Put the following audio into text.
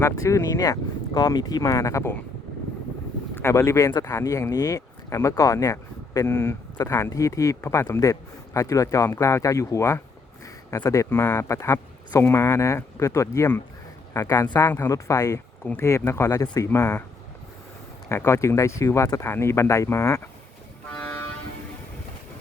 หรับชื่อนี้เนี่ยก็มีที่มานะครับผม บริเวณสถานีแห่งนี้เมื่อก่อนเนี่ยเป็นสถานที่ที่พระบาทสมเด็จพระจุลจอมเกล้าเจ้าอยู่หัว เสด็จมาประทับทรงม้านะเพื่อตรวจเยี่ยม การสร้างทางรถไฟกรุงเทพนครราชสีมา ก็จึงได้ชื่อว่าสถานีบันไดม้า